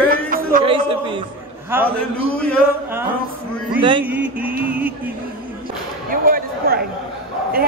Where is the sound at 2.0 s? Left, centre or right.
Centre.